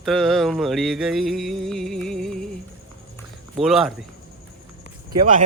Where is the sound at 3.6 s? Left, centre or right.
Centre.